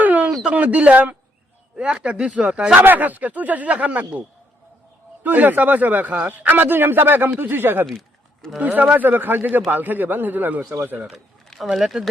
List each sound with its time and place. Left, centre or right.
0.0 s a sound: right
0.4 s speech: right
2.8 s a man's voice: right
5.2 s a man's voice: right
7.9 s a sound: centre
8.5 s a man's voice: right
11.7 s speech: centre